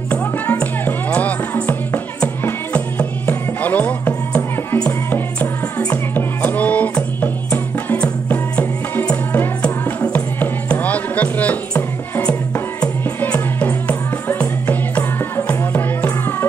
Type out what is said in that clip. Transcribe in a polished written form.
हाँ, hello hello, आवाज cut रही।